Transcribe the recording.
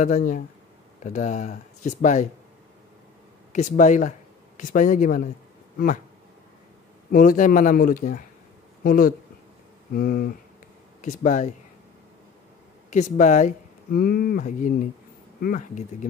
Dadanya. Dadah. Kiss bye. Kiss bye lah. Kiss bye-nya gimana? Mah. Mulutnya mana mulutnya? Mulut. Kiss bye. Kiss bye. Mah gini. Mah gitu.